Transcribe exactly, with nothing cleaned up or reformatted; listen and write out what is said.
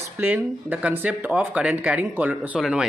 Explain the concept of current carrying solenoid.